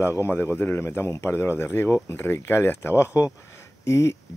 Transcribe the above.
La goma de gotero le metamos un par de horas de riego, recale hasta abajo y